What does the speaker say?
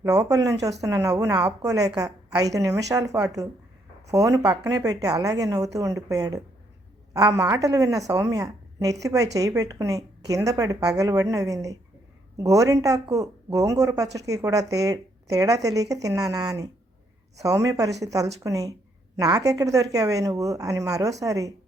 లోపల నుంచి వస్తున్న నవ్వును ఆపుకోలేక 5 నిమిషాల పాటు ఫోను పక్కనే పెట్టి అలాగే నవ్వుతూ ఉండిపోయాడు. ఆ మాటలు విన్న సౌమ్య నెత్తిపై చేయి పెట్టుకుని కింద పడి పగలబడి నవ్వింది. గోరింటాకు గోంగూర పచ్చడికి కూడా తేడా తెలియక తిన్నానా అని. సౌమ్య పరిస్థితి తలుచుకుని నాకెక్కడ దొరికావే నువ్వు అని మరోసారి.